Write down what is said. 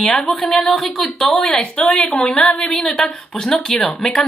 árbol genealógico y todo, y la historia, y como mi madre vino y tal. Pues no quiero, me he cansado.